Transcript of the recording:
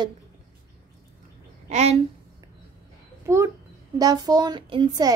And put the phone inside.